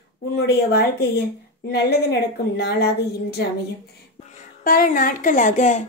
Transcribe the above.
உன்னுடைய வாழ்க்கையில் நல்லது நடக்கும் நாளாக இன்று அமையும். பல நாட்களாக.